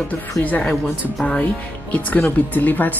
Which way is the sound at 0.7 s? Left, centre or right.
Centre.